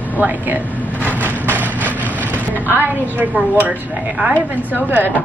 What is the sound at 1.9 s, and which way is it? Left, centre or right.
Vehicle, left.